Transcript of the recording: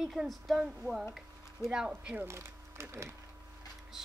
Beacons don't work without a pyramid.